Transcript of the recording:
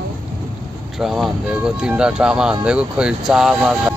Trauma हान्दिएको, तिनवटा trauma हान्दिएको, खोइ चारमा।